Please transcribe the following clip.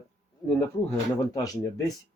Не напруги, а навантаження десь.